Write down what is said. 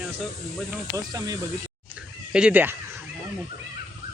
असं मुंबईत राहून फर्स्ट टाइम हे बघितलं. हे जित्या.